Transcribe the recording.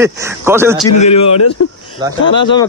कसैले चिन्दैन भने खानासम्म।